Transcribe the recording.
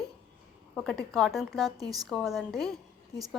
ఒకటి cotton cloth తీసుకోవాలండి. తీసుకొని.